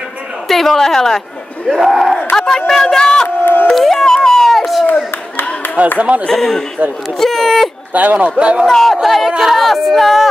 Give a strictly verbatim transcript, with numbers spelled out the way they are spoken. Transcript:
Ty vole, hele. A pojď, Mildo! Běž! Hele, Zeman, Zeman, tady to by to Ti! To je ono, to je ono. No, to je krásná!